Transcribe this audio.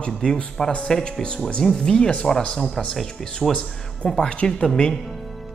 De Deus para 7 pessoas. Envie essa oração para 7 pessoas. Compartilhe também.